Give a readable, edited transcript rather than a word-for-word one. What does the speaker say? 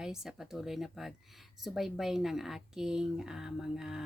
Sa patuloy na pagsubaybay ng aking mga